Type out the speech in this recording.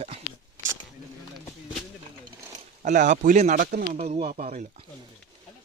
അല്ല, ആ പുലി നടക്കുന്ന കണ്ടോ? ആ പാറയില്ല.